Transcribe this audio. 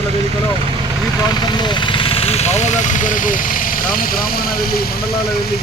వేదికలో ఈ ప్రాంతంలో ఈ భావవ్యాప్తి కొరకు గ్రామ గ్రామాన వెళ్ళి, మండలాల వెళ్ళి.